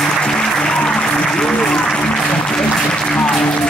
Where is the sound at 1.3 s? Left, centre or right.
Left.